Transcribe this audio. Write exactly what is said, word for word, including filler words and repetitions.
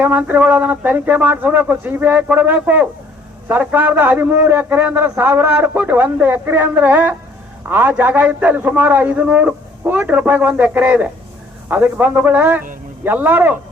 ಮುಖ್ಯಮಂತ್ರಿಗಳು ಅದನ್ನು ತನಿಖೆ ಮಾಡಿಸಬೇಕು, ಸಿಬಿಐ ಕೊಡಬೇಕು. ಸರ್ಕಾರದ ಹದಿಮೂರು ಎಕರೆ ಅಂದ್ರೆ ಸಾವಿರಾರು ಕೋಟಿ. ಒಂದು ಎಕರೆ ಅಂದ್ರೆ ಆ ಜಾಗ ಇದ್ದಲ್ಲಿ ಸುಮಾರು ಐದು ನೂರು ಕೋಟಿ ರೂಪಾಯಿಗೆ ಒಂದು ಎಕರೆ ಇದೆ. ಅದಕ್ಕೆ ಬಂಧುಗಳೇ, ಎಲ್ಲರೂ.